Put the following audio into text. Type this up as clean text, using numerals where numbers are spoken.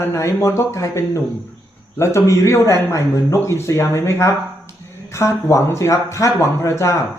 ดไหนมันก็กลายเป็นหนุ่ม เราจะมีเรี่ยวแรงใหม่เหมือนนกอินทรีไหมครับ คาดหวังสิครับ คาดหวังพระเจ้า